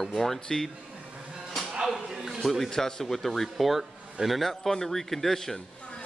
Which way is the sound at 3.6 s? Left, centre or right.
Centre.